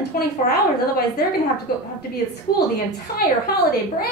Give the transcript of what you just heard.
24 hours, otherwise they're going to have to be at school the entire holiday break.